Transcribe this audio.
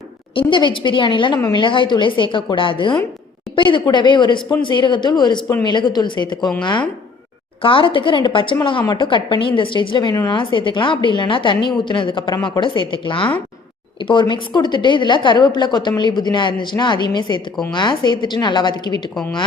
இந்த வெஜ் பிரியாணியில் நம்ம மிளகாய் தூளே சேர்க்கக்கூடாது. இப்போ இது கூடவே ஒரு ஸ்பூன் சீரகத்தூள், ஒரு ஸ்பூன் மிளகுத்தூள் சேர்த்துக்கோங்க. காரத்துக்கு 2 பச்சை மிளகாய் மட்டும் கட் பண்ணி இந்த ஸ்டேஜில் வேணும்னாலும் சேர்த்துக்கலாம். அப்படி இல்லைன்னா தண்ணி ஊற்றுனதுக்கப்புறமா கூட சேர்த்துக்கலாம். இப்போ ஒரு மிக்ஸ் கொடுத்துட்டு இதில் கருவேப்பிலை, கொத்தமல்லி, புதினா இருந்துச்சுன்னா அதையுமே சேர்த்துக்கோங்க. சேர்த்துட்டு நல்லா வதக்கி விட்டுக்கோங்க.